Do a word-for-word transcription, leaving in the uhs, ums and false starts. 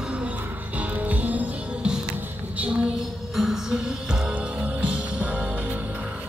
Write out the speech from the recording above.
Can't believe the joy it brings me.